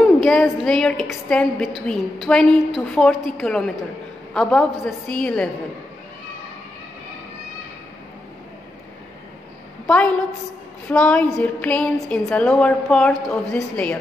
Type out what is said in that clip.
Gas layer extend between 20 to 40 kilometers above the sea level. Pilots fly their planes in the lower part of this layer.